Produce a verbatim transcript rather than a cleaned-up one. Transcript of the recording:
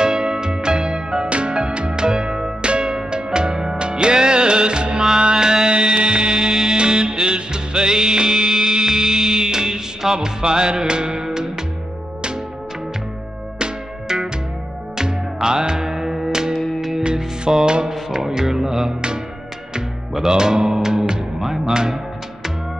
Yes, mine is the face of a fighter. I fought for your love with all my might.